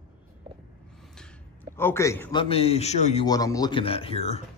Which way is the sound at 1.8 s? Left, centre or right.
Centre.